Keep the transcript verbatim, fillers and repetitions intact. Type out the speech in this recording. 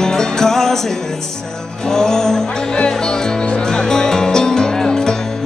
'Cause it's simple.